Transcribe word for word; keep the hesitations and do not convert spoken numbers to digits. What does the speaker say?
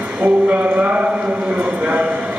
O cadáver do teu verbo.